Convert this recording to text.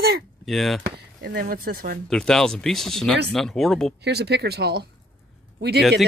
There. Yeah. And then what's this one? They're 1,000 pieces, so not horrible. Here's a Picker's Haul. We did get